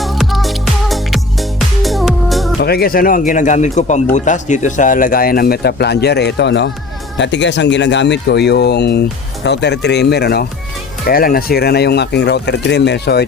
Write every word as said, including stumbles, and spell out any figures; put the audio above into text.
Okay guys, ano ang ginagamit ko pambutas dito sa lagayan ng metal plunger, ito, no. Dati guys, ang ginagamit ko yung router trimmer, ano. Kaya lang nasira na yung aking router trimmer, so.